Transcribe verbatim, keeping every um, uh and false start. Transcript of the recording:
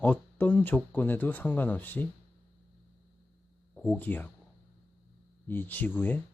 어떤 조건에도 상관없이 고귀하고 이 지구의.